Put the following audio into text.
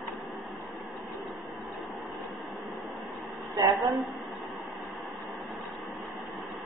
7.